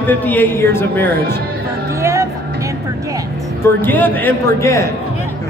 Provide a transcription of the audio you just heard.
58 years of marriage. Forgive and forget. Forgive and forget.